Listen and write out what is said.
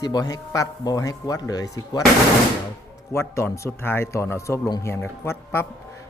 สิบ่ให้ปัดบ่ให้กวาดเลย สิกวาดอย่างเดียว กวาดตอนสุดท้าย ตอนเอาศพลงเฮือนก็กวาดปั๊บ